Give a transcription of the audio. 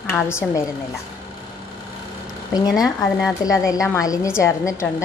ആവശ്യം വരുന്നില്ല. അപ്പം ഇങ്ങനെ അതിനകത്തിൽ അതെല്ലാം അലിഞ്ഞ് ചേർന്നിട്ടുണ്ട്.